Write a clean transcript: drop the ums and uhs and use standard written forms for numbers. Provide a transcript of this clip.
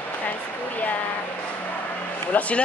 Ayan si Kuya. Wala sila.